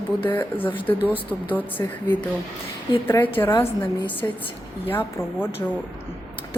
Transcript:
Буде завжди доступ до цих відео. І третій раз на місяць я проводжу.